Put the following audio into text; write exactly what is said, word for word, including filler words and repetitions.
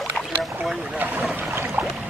ยังกลัวอยู่เนี่ย